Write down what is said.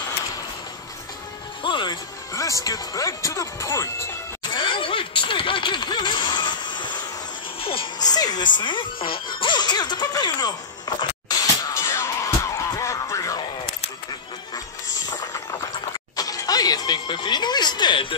Alright, let's get back to the point. Oh, wait, Snake, I can hear you. Oh, seriously? Who killed the Peppino? I think Peppino is dead.